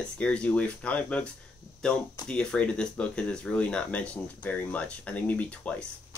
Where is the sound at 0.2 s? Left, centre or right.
Centre.